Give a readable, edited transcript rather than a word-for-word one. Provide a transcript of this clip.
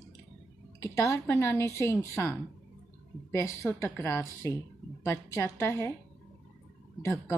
कितार बनाने से इंसान बहसो तकरार से बच जाता है। धक्का।